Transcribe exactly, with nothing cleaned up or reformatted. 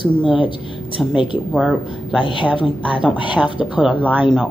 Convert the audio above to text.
Too much to make it work. Like having, I don't have to put a liner.